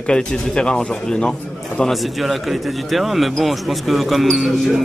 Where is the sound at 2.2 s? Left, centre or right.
Centre.